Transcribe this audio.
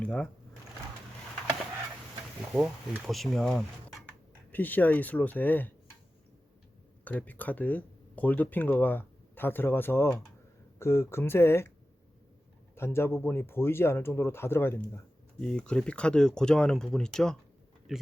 그리고 여기 보시면 PCI 슬롯에 그래픽카드 골드핑거가 다 들어가서 그 금색 단자 부분이 보이지 않을 정도로 다 들어가야 됩니다. 이 그래픽카드 고정하는 부분 있죠? 이렇게.